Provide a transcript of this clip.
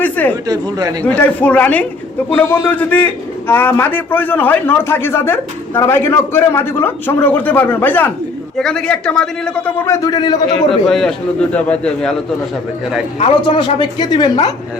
হয়েছে? দুইটাই full running. দুইটাই ফুল রানিং। তো কোনো বন্ধু যদি মাদির প্রয়োজন হয়, নর থাকে যাদের, তারা বাইকে নক করে মাদিগুলো সংগ্রহ করতে পারবেন। ভাইজান, এখান থেকে একটা মাদি নিলে কত পড়বে, দুইটা নিলে কত পড়বে? ভাই আসলে দুইটা বাদে আমি আলোচনা সাপেক্ষে রাখি। আলোচনা সাপেক্ষে দিবেন না? হ্যাঁ।